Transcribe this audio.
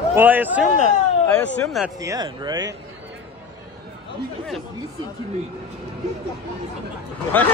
Well, I assume that's the end, right? Listen to me. What?